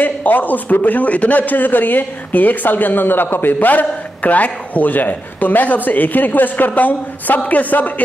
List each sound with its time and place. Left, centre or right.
0.0 s a man's voice: left